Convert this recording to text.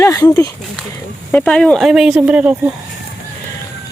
Hindi. May payong, ay may sombrero ko.